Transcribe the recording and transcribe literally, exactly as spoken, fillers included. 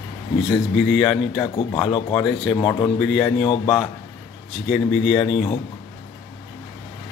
Mrs বিরিয়ানিটা খুব ভালো করে, সে মটন বিরিয়ানি হোক বা চিকেন বিরিয়ানি হোক।